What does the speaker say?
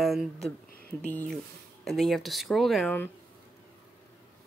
And then you have to scroll down.